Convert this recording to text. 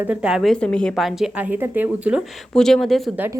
तर त्यावेळेस तुम्ही हे पान जे आहे तर ते उचलून पूजेमध्ये सुद्धा ठेवू.